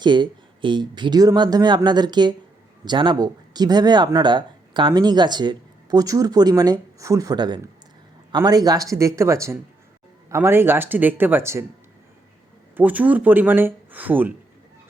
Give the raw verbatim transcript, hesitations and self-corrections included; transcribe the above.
কে এই ভিডিওর মাধ্যমে আপনাদেরকে জানাবো কিভাবে আপনারা কামিনী গাছের প্রচুর পরিমাণে ফুল ফোটাবেন। আমার এই গাছটি দেখতে পাচ্ছেন, আমার এই গাছটি দেখতে পাচ্ছেন প্রচুর পরিমাণে ফুল।